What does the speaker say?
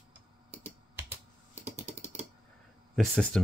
This system